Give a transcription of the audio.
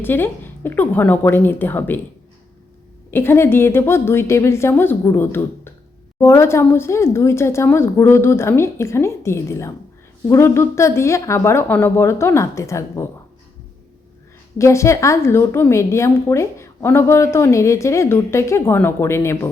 চেড়ে একটু ঘন করে নিতে হবে। এখানে দিয়ে দেব 2 টেবিল চামচ গুঁড়ো দুধ। বড় চামচের 2 চা চামচ গুঁড়ো দুধ আমি এখানে দিয়ে দিলাম। গুঁড়ো দুধটা দিয়ে আবারও অনবরত নাড়তে থাকব। গ্যাসের আঁচ low to medium করে অনবরত নেড়ে চেড়ে দুধটাকে ঘন করে নেব।